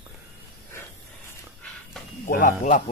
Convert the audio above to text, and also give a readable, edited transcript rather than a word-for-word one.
Kulap, kulap.